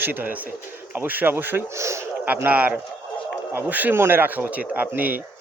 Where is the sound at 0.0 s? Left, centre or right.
Right.